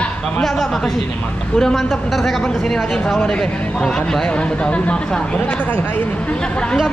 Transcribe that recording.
Enggak, makasih. Udah mantap, ntar saya kapan kesini lagi insya Allah deh, Be. Tuh kan baik orang Betawi maksa. Padahal kita kagak ini. Enggak.